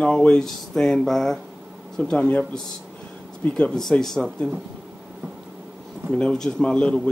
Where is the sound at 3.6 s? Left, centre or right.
Centre.